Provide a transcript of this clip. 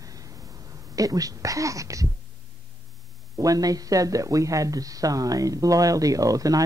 It was packed. When they said that we had to sign loyalty oath, and I